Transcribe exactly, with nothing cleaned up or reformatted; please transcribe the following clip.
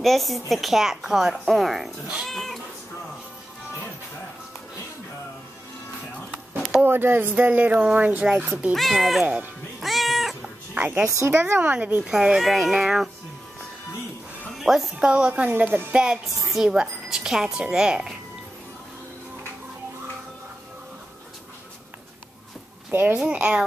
This is the cat called Orange. Or does the little Orange like to be petted? I guess she doesn't want to be petted right now. Let's go look under the bed to see what cats are there. There's an L.